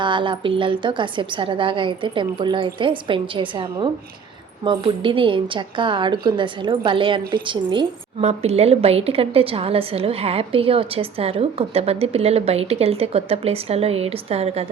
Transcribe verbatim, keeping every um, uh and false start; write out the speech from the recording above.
అలా పిల్లలతో కాసేపు సరదాగా అయితే టెంపుల్లో అయితే స్పెండ్ చేసాము. మా బుడ్డిది ఏం చక్కగా ఆడుకుంది అసలు, భలే అనిపించింది. మా పిల్లలు బయటకంటే చాలా అసలు హ్యాపీగా వచ్చేస్తారు. కొంతమంది పిల్లలు బయటికి వెళ్తే కొత్త ప్లేస్లలో ఏడుస్తారు కదా.